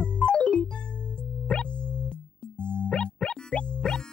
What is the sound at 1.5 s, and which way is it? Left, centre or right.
Music, left.